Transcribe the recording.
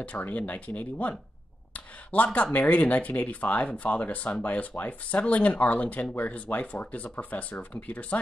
Attorney in 1981. Lott got married in 1985 and fathered a son by his wife, settling in Arlington, where his wife worked as a professor of computer science.